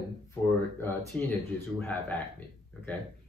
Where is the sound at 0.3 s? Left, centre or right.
Centre.